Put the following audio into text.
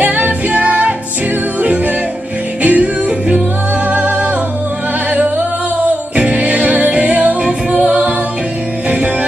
I've got to let you go. I can't help falling.